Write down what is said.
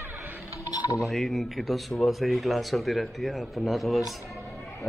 तो भाई इनकी तो सुबह से ही क्लास चलती रहती है, अपना तो बस।